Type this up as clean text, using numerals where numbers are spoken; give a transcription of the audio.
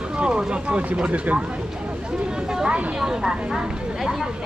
結局あそこが一番売れてんの。